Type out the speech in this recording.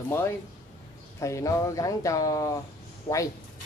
Mới thì nó gắn cho quay.